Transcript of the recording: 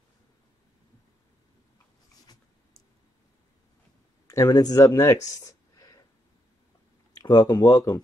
Eminence is up next. Welcome, welcome.